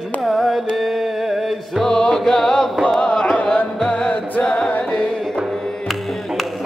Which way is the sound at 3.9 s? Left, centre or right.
Left.